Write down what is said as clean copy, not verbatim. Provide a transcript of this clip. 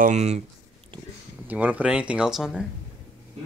Do you want to put anything else on there?